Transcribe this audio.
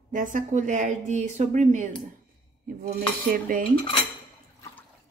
Dessa colher de sobremesa. Eu vou mexer bem.